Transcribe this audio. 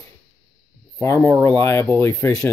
Far more reliable, efficient.